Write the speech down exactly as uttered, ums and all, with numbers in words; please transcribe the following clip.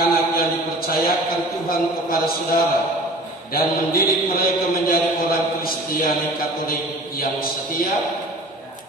Anak yang dipercayakan Tuhan kepada saudara dan mendidik mereka menjadi orang Kristiani Katolik yang setia?